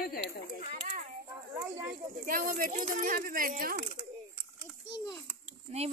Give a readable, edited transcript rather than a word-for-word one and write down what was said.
क्या हुआ बेटू, तुम यहाँ पे बैठ जाओ। नहीं।